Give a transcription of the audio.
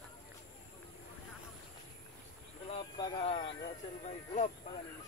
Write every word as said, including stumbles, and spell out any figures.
গোলাপ বাগান, রাসেল ভাই গোলাপ বাগান।